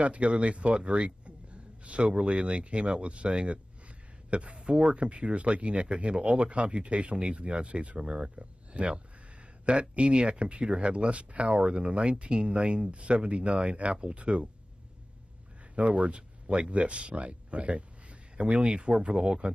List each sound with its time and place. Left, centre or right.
0.0 s a man's voice: right
15.7 s speech: right